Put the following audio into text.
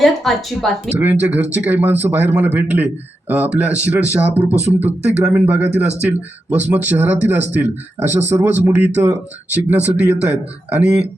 आजची बातमी. सगळ्यांच्या घरची काही माणसं बाहेर मला भेटले. आपल्या शिरड शहापूरपासून प्रत्येक ग्रामीण भागातील असतील, वसमत शहरातील असतील, अशा सर्वच मुली इथं शिकण्यासाठी येत आहेत आणि.